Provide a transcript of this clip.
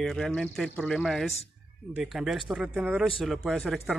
Realmente el problema es de cambiar estos retenedores y se lo puede hacer externamente.